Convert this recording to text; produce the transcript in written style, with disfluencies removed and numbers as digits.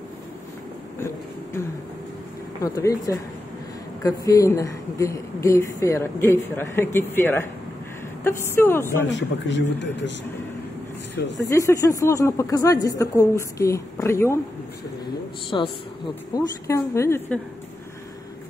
Вот видите, кофейна Гейфера. Да все. Дальше покажи вот это же. Все. Здесь очень сложно показать, здесь такой узкий проем. Сейчас вот Пушкин, видите?